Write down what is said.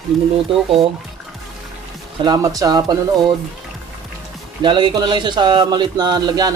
Linuluto ko. Salamat sa panonood. Ilalagay ko na lang siya sa maliit na lagyan.